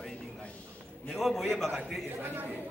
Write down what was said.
Bayebi ngai, mais oyo boyebaka te ezali ke.